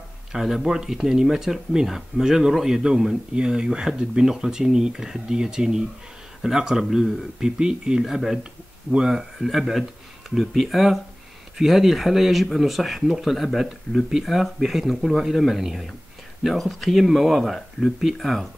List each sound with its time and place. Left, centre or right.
0.3 s speech: centre
8.0 s speech: centre
17.6 s speech: centre
18.2 s speech: centre